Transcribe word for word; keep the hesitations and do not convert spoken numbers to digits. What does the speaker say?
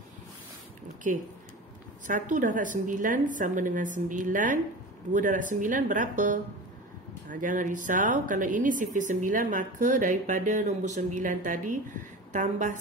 Okey. satu darab sembilan sama dengan sembilan. dua darab sembilan berapa? Ha, jangan risau. Kalau ini sifir sembilan, maka daripada nombor sembilan tadi tambah.